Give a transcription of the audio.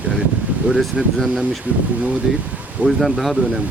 Yani öylesine düzenlenmiş bir turnuva değil. O yüzden daha da önem.